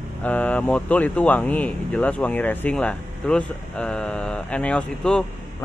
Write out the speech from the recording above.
Motul itu wangi, jelas wangi racing lah. Terus Eneos itu